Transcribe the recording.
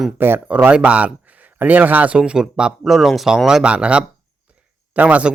1,800 บาท อันนี้ราคาสูงสุดปรับลดลง 200 บาทนะครับ จังหวัดส